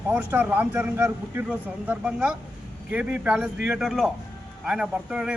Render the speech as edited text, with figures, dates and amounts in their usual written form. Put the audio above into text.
Power star Ram Charan గారు పుట్టినరోజు సందర్భంగా కేబీ ప్యాలెస్ థియేటర్లో ఆయన బర్త్డే.